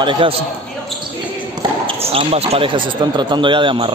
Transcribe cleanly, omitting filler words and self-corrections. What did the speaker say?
Ambas parejas están tratando ya de amarrar.